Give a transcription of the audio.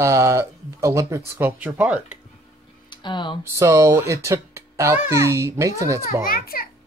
Olympic Sculpture Park. Oh. So it took out the maintenance barn.